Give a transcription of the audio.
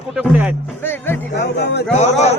कुठे कुठे आहेत? लय लय ठिकाणी. गाव.